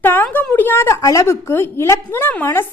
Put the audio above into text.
தாங்க முடியாத அளவுக்கு இலக்குன மனசு.